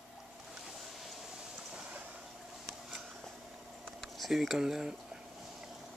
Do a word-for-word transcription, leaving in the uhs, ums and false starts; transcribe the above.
See if he comes out.